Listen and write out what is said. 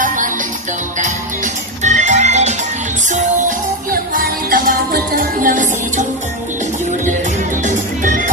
โด่งดัง สูงเพียงไรแต่ว่าหัวใจยังสีชมพูอยู่เดิม